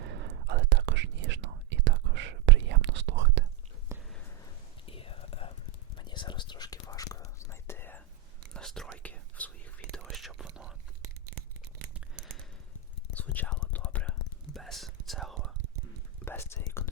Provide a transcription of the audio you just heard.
Але також ніжно і також приємно слухати. І мені зараз трошки важко знайти настройки в своїх відео, щоб воно звучало добре без цієї.